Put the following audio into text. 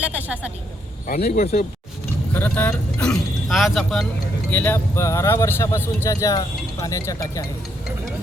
कशासाठी? अनेक वर्ष. खरं तर आज आपण गेल्या 12 वर्षापासूनच्या ज्या पाण्याच्या टाक्या आहेत.